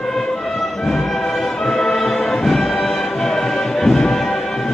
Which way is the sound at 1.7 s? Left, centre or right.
Centre.